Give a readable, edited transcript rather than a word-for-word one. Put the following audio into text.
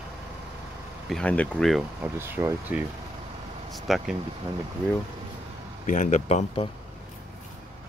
Behind the grill. I'll just show it to you. Stuck in behind the grill, behind the bumper.